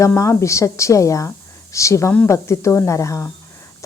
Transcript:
ఆగమాభిషచ్యయ శివం భక్తితో నరః.